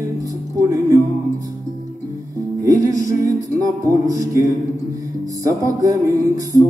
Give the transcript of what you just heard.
Пулемет и лежит на полюшке сапогами к.